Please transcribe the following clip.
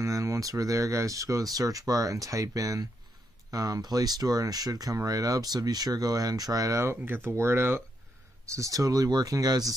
And then once we're there, guys, just go to the search bar and type in Play Store, and it should come right up. So be sure to go ahead and try it out and get the word out. This is totally working, guys.